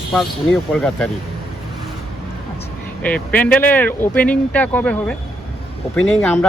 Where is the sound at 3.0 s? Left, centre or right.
Centre.